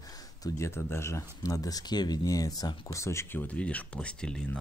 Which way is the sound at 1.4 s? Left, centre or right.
Left.